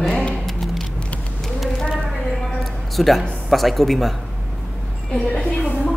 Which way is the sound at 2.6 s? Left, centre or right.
Centre.